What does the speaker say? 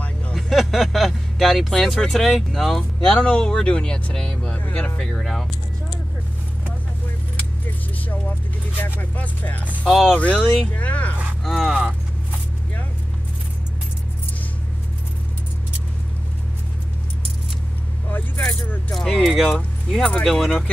I know that. Got any plans for today? No. Yeah, I don't know what we're doing yet today, but we got to figure it out. I was waiting for the kids to show up to give me back my bus pass. Oh, really? Yeah. Yep. Oh, you guys are a dog. Here you go. You have a good one, okay?